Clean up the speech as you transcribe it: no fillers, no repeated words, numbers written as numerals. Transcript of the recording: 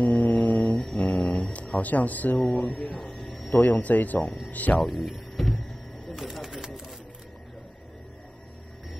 好像似乎多用这一种小鱼。